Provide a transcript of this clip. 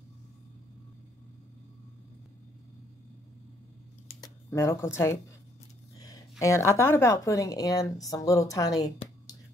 Medical tape. And I thought about putting in some little tiny